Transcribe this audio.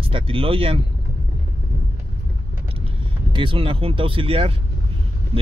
Ixtatiloyan, que es una junta auxiliar de